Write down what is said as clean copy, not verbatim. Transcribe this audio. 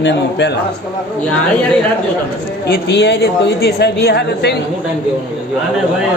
એનું પહેલા. તૈયારી રાખજો તમે. એ તૈયારી તો વિધિ સાહેબ એ હારું થઈ. હું ટાઈમ દેવાનો છે? આને ભાઈ.